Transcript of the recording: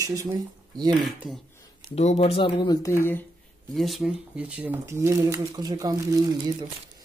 इसमें ये मिलते हैं, दो बर्ड्स आपको मिलते हैं, ये इसमें ये चीज़ें मिलती हैं। ये मेरे को कुछ काम की नहीं है ये तो।